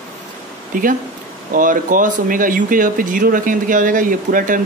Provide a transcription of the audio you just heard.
ठीक है। और cos omega you के जगह पे जीरो रखेंगे तो क्या हो जाएगा, ये पूरा टर्म।